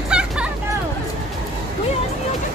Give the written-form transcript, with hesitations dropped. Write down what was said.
Kuya, ano yogurt?